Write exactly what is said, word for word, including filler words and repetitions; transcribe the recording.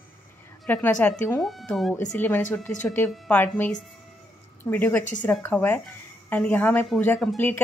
रखना चाहती हूँ, तो इसीलिए मैंने छोटे छोटे पार्ट में इस वीडियो को अच्छे से रखा हुआ है। एंड यहाँ मैं पूजा कंप्लीट।